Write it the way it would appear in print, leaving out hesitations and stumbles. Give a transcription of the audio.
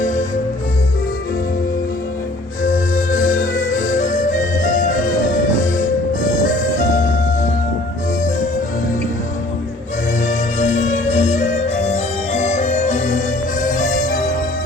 (no speech)